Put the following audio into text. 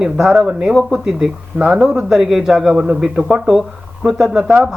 ನಿರ್ಧಾರವನ್ನೇ ಒಪ್ಪುತ್ತಿದ್ದೆ. ನಾನು ವೃದ್ಧರಿಗೆ ಜಾಗವನ್ನು ಬಿಟ್ಟುಕೊಟ್ಟು ಕೃತಜ್ಞತಾ.